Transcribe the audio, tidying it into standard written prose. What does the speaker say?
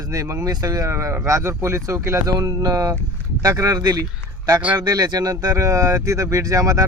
नाही. मग मी राजूर पोलीस चौकीला जाऊन तक्रार दिली. तक्रार दिल्याच्या नंतर तिथं बीट जमादार.